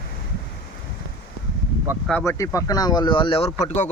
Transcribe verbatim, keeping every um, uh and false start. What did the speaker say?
కాబట్టి పక్కన వాళ్ళు వాళ్ళు ఎవరు పట్టుకో.